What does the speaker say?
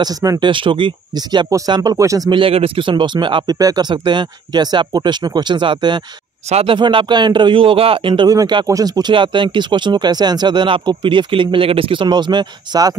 Assessment test होगी, जिसकी आपको सैम्पल क्वेश्चंस मिल जाएगा डिस्क्रिप्शन बॉक्स में, आप प्रिपेयर कर सकते हैं कैसे आपको टेस्ट में क्वेश्चंस आते हैं। साथ में फ्रेंड आपका इंटरव्यू होगा, इंटरव्यू में क्या क्वेश्चंस पूछे जाते हैं, किस क्वेश्चन को कैसे आंसर देना, आपको PDF की लिंक मिलेगा डिस्क्रिप्शन बॉक्स में। साथ।